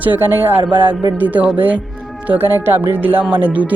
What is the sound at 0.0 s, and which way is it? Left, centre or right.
Speech, right.